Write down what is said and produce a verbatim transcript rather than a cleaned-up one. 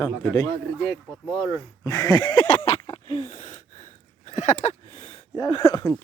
Tidak. Reject football. Ya.